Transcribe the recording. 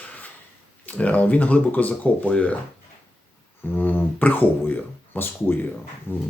Він глибоко закопує, приховує, маскує.